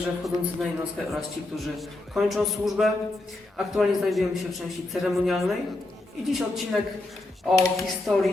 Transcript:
Wchodzący na jednostkę oraz ci, którzy kończą służbę. Aktualnie znajdujemy się w części ceremonialnej i dziś odcinek o historii.